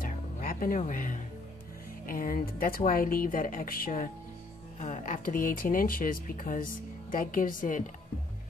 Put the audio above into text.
Start wrapping around. And that's why I leave that extra after the 18 inches, because that gives it